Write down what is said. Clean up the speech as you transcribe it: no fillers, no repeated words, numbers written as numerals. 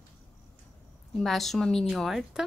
Embaixo uma mini horta.